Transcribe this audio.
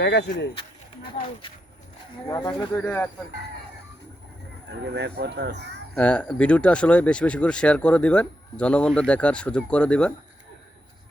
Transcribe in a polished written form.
ভিডিওটা আসলে বেশি বেশি করে শেয়ার করে দিবেন, জনগণরা দেখার সুযোগ করে দিবেন।